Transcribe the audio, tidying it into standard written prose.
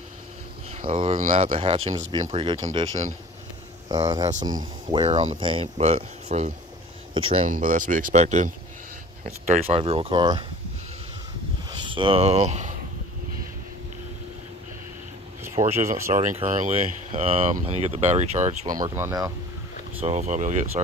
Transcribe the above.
Other than that, the hatch seems to be in pretty good condition. It has some wear on the paint, but for the trim, but that's to be expected. It's a 35-year-old car. So this Porsche isn't starting currently. I need to get the battery charged, what I'm working on now. So hopefully I'll be able to get it started.